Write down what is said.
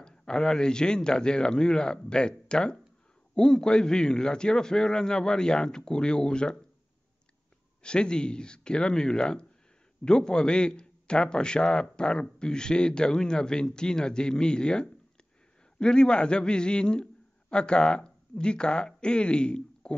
Alla leggenda della mula Betta, un quaivun la tira fuori una variante curiosa. Se dice che la mula, dopo aver tapascià par più da una ventina di miglia, l'è arrivata vicino a ca di ca Eli,